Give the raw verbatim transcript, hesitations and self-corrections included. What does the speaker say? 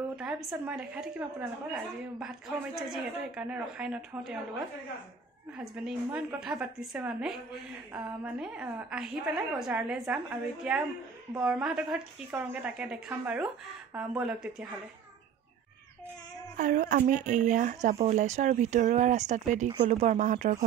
তাৰপিছত মই দেখাই থাকিম আপোনালোকক। আজি ভাত খাব মাতিছে যিহেতু, সেইকাৰণে ৰখাই নথওঁ তেওঁলোকক। হাজবেণ্ডে ইমান কথা পাতিছে মানে মানে আহি পেলাই বজাৰলৈ যাম। আৰু এতিয়া বৰমাহঁতৰ ঘৰত কি কি কৰোঁগৈ তাকে দেখাম বাৰু, ব'লক তেতিয়াহ'লে। আৰু আমি এয়া যাব ওলাইছোঁ আৰু ভিতৰুৱা ৰাস্তাটোৱেদি গ'লোঁ বৰমাহঁতৰ ঘৰ।